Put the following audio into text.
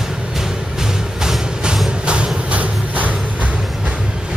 (no speech)